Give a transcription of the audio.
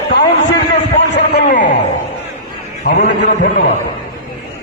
কাউন্সিলকে sponsor করলো। হাবুলের জন্য ধন্যবাদ।